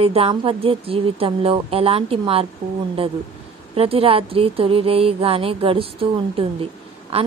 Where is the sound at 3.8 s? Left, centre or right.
Right.